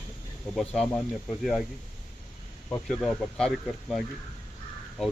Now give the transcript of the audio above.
ಒಬ್ಬ ಸಾಮಾನ್ಯ ಪ್ರಜೆಯಾಗಿ, ಪಕ್ಷದ ಒಬ್ಬ ಕಾರ್ಯಕರ್ತನಾಗಿ.